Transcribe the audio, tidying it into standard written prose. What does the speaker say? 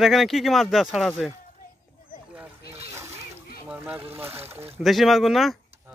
এখানে কি কি মাছ দেওয়া ছাড়া আছে? দেশি মাছগুলো না?